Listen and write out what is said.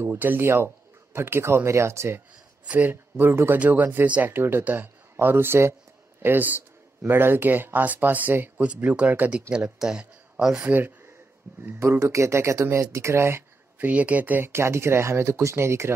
हूँ, जल्दी आओ, फटके खाओ मेरे हाथ से। फिर बोरुतो का जोगन फिर से एक्टिवेट होता है और उसे इस मेडल के आसपास से कुछ ब्लू कलर का दिखने लगता है। और फिर बोरुतो कहता है क्या तुम्हें दिख रहा है? फिर ये कहते हैं क्या दिख रहा है, हमें तो कुछ नहीं दिख रहा।